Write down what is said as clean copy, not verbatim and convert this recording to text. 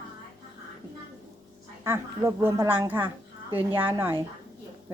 อ่ะ รวบรวมพลังค่ะกลืนยาหน่อย